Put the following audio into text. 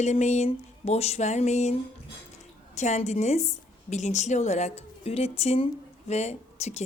Ertelemeyin, boş vermeyin. Kendiniz bilinçli olarak üretin ve tüketin.